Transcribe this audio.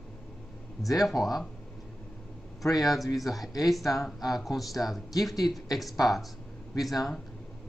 Therefore, players with eighth dan are considered gifted experts with an